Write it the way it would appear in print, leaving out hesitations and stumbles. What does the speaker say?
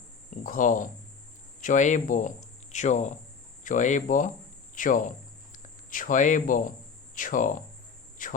ঘ, চয়ে ব চ, চয়ে ব চ, ছয়ে ব ছ।